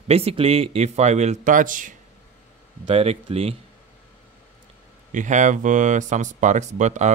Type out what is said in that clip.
Basically, if I will touch directly, we have some sparks, but